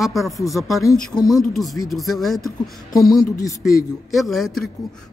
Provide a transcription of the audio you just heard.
Parafuso aparente, comando dos vidros elétrico, comando do espelho elétrico.